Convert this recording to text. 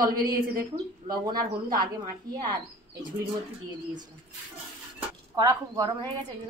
জল বেরিয়েছে দেখুন, লবণ আর হলুদ আগে মাখিয়ে আর এই ঝুড়ির মধ্যে দিয়ে দিয়েছিলাম। কড়া খুব গরম হয়ে গেছে, ওই জন্য।